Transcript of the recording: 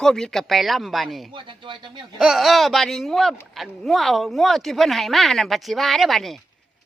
ควิดก็ไปล่ำบาดนี้ งัวจังจอยจังแมว เออเออบาดนี้งัวเอางัวที่เพิ่นให้มานั่นปัจจิวาได้บาดนี้